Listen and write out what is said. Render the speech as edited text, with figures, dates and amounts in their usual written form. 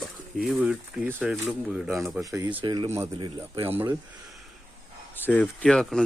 ഈ സൈഡിലും വീടാണ്, പക്ഷെ ഈ സൈഡിലും മതിലില്ല. അപ്പം നമ്മൾ സേഫ്റ്റി ആക്കണം.